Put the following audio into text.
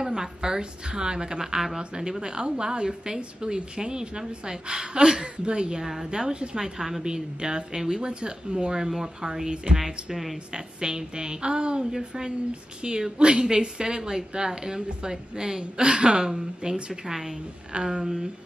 Remember my first time I got my eyebrows done, they were like, oh wow, your face really changed. And I'm just like, but yeah, that was just my time of being duff. And we went to more and more parties and I experienced that same thing. Oh, your friend's cute. Like, they said it like that, and I'm just like, thanks. Thanks for trying.